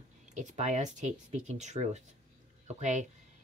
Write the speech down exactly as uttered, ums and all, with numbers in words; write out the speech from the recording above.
It's by us ta- speaking truth, okay?